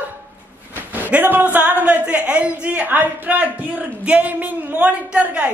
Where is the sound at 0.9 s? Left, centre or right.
Right.